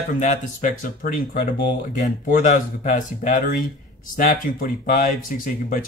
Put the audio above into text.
From that, the specs are pretty incredible. Again, 4,000 capacity battery, Snapdragon 45, 6 GB.